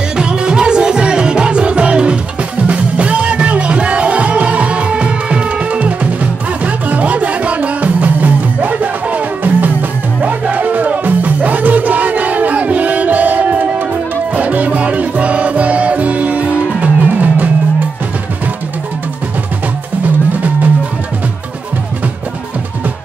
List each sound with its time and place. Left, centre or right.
0.2 s music: centre; by 17.5 s right